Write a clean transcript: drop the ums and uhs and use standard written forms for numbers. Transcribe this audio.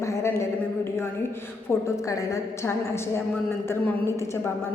बाहेर आणलेलं मी व्हिडिओ आणि फोटोज काढायला छान असे. मग नंतर माऊनी तिच्या बाबांना.